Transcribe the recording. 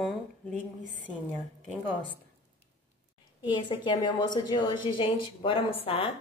Com linguicinha. Quem gosta? E esse aqui é meu almoço de hoje, gente. Bora almoçar?